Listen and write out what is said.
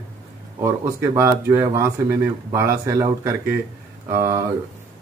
और उसके बाद जो है वहाँ से मैंने बाड़ा सेल आउट करके।